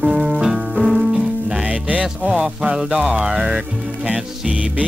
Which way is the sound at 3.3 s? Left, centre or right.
Centre.